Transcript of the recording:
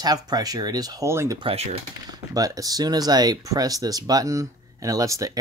Have pressure, it is holding the pressure, but as soon as I press this button and it lets the